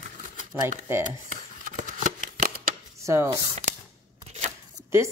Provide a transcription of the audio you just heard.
like this. So this